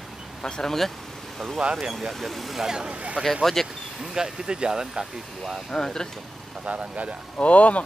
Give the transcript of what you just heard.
Pasar mana? Keluar yang lihat-lihat itu nggak ada. Pakai ojek? Enggak, kita jalan kaki keluar. Terus? Pasaran nggak ada. Oh.